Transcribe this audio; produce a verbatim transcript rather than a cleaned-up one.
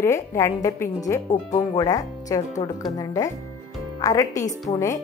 ഒരു രണ്ട് പിഞ്ച് ഉപ്പും കൂടെ ചേർത്ത് കൊടുക്കുന്നുണ്ട്. അര ടീസ്പൂണ്.